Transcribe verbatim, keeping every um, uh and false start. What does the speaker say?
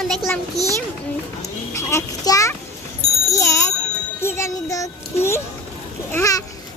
দেখলাম কি একটা কি এক কি জানি তো কি, হ্যাঁ।